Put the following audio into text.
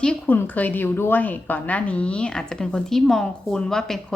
ที่คุณเคยดีลด้วยก่อนหน้านี้อาจจะเป็นคนที่มองคุณว่าเป็นคน